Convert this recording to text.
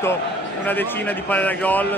Una decina di palle da gol.